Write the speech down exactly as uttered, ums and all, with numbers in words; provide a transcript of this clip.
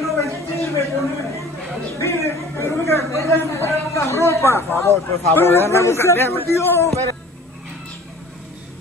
No vestirme, poner. Mire, pero mira, la ropa. Por favor, por favor, déjame buscar, déjame. Por Dios.